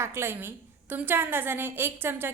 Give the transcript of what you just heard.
टाकलं आहे मी. तुमच्या अंदाजाने 1 चमचा.